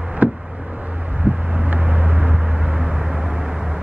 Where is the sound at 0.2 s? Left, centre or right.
Right.